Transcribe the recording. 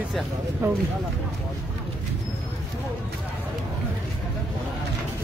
ဟုတ်ပြီ။